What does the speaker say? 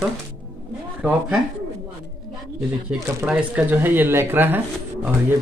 तो टॉप है, ये देखिए कपड़ा इसका जो है ये लाइक्रा है और ये।